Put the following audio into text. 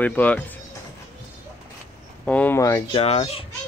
Booked. Oh my gosh.